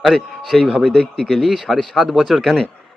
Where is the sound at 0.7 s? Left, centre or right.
Centre.